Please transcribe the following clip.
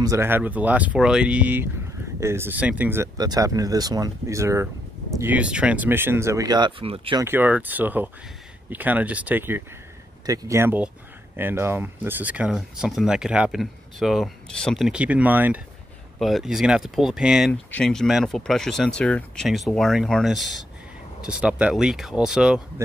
That I had with the last 4L80E is the same things that's happened to this one. These are used transmissions that we got from the junkyard, so you kind of just take a gamble, and this is kind of something that could happen. So just something to keep in mind. But he's gonna have to pull the pan, change the manifold pressure sensor, change the wiring harness to stop that leak also.